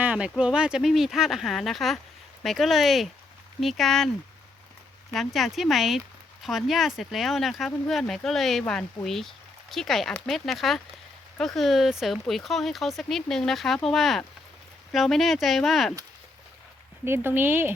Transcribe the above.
ไหมกลัวว่าจะไม่มีธาตุอาหารนะคะไหมก็เลย มีการ หลังจากที่ไหมถอนหญ้าเสร็จแล้วนะคะ เพื่อนๆไหมก็เลยหว่านปุ๋ยขี้ไก่อัดเม็ดนะคะ ก็คือเสริมปุ๋ยคอกให้เขาสักนิดนึงนะคะ เพราะว่า เราไม่แน่ใจว่า ดินตรงนี้